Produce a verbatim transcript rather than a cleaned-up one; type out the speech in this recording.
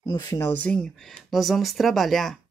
No finalzinho, nós vamos trabalhar.